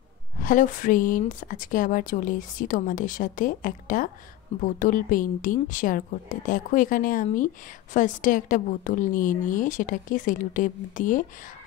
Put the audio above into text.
Hello friends, আজকে আবার চলে এসেছি তোমাদের সাথে একটা বোতল পেইন্টিং শেয়ার করতে। দেখো, এখানে আমি ফার্স্টে একটা বোতল নিয়ে নিয়ে সেটাকে সেলোটেপ দিয়ে